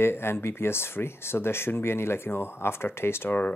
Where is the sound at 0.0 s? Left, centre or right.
Left.